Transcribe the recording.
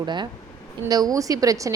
கூட. இந்த ஊசி பிரச்சனை.